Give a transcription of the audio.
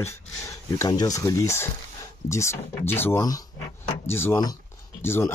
You can just release this one, this one, this one.